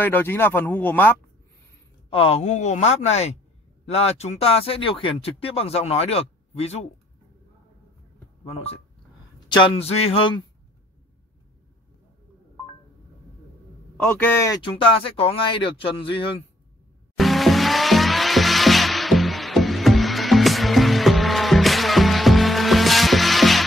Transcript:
Đó chính là phần Google Maps. Ở Google Maps này là chúng ta sẽ điều khiển trực tiếp bằng giọng nói được. Ví dụ Trần Duy Hưng. Ok, chúng ta sẽ có ngay được Trần Duy Hưng.